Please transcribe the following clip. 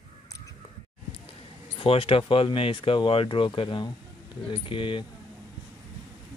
First of all मैं इसका wall draw कर रहा हूँ। तो देखिए।